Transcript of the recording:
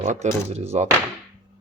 Давайте розрізати.